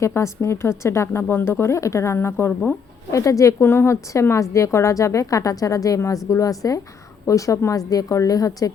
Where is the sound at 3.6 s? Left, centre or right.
Left.